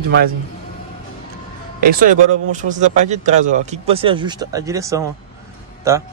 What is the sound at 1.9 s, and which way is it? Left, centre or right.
Speech, right.